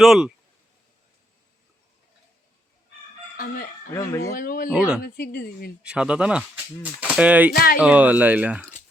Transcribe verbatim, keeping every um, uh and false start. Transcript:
Role. ওটা? সাদা তা না? এই ও লাইলা।